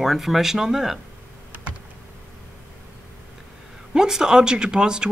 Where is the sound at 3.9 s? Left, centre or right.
Centre.